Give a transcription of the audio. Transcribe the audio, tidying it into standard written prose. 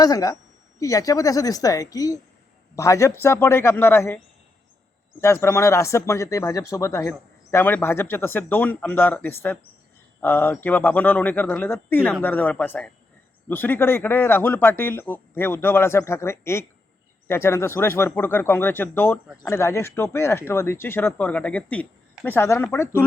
सांगा की याच्यामध्ये असं दिसतं आहे की भाजपचा पण एक आमदार आहे, त्याचप्रमाणे रासप म्हणजे ते भाजपसोबत आहेत, त्यामुळे भाजपचे तसे दोन आमदार दिसत आहेत किंवा बाबनराव लोणीकर धरले तर तीन आमदार जवळपास आहेत. दुसरीकडे इकडे राहुल पाटील हे उद्धव बाळासाहेब ठाकरे एक, त्याच्यानंतर सुरेश वरपुडकर काँग्रेसचे दोन आणि राजेश टोपे राष्ट्रवादीचे शरद पवार गटाचे तीन. म्हणजे साधारणपणे.